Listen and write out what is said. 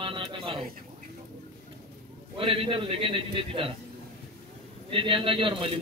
Ore pinteru te Kennedy netii Dara. Netii enkaji ormalimui.